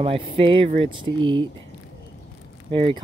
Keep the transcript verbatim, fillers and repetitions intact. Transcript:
My favorites to eat. Very